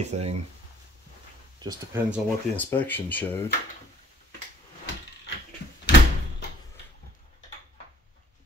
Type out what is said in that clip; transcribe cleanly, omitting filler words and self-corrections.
Anything. Just depends on what the inspection showed.